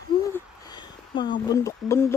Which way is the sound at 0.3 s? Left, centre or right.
Centre.